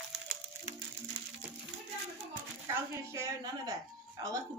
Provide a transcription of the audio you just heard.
Y'all can share none of that. Y'all lucky.